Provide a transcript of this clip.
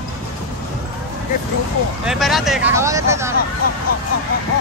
¡Qué flujo! Espérate, que acaba de petar.